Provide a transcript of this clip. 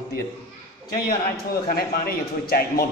ទៀត។ អញ្ចឹងយើងអាចធ្វើខាងនេះបានទេយើងធ្វើចែកមុន។